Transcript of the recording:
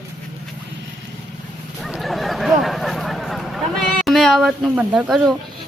જો તમે આ વાતનું બંધારણ કરો.